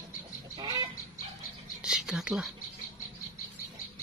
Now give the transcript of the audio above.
Sikatlah.